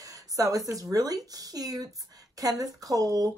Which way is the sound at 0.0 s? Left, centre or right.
Right.